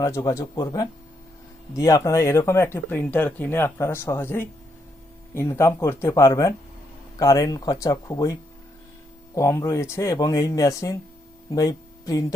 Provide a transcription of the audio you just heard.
যোগাযোগ করবেন, দিয়ে আপনারা এরকম একটি প্রিন্টার কিনে আপনারা সহজেই ইনকাম করতে পারবেন। কারেন্ট খরচা খুবই কম রয়েছে এবং এই মেশিন বা এই প্রিন্টার।